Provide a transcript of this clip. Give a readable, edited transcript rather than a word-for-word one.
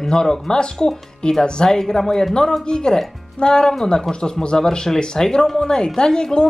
Jednorog masku i da zaigramo jednorog igre. Naravno, nakon što smo završili sa igrom, ona je i dalje glumila.